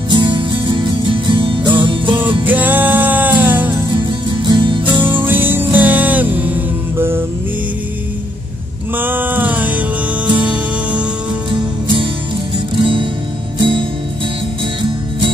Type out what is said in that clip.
Don't forget to remember me, my love.